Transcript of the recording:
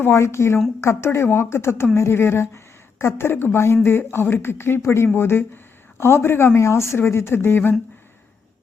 வாழ்க்கையிலும் கர்த்தருடைய வாக்குத்தத்தம் நிறைவேற கர்த்தருக்கு பயந்து அவருக்கு கீழ்ப்படியும் போது ஆபிரகாமை ஆசீர்வதித்த தேவன்.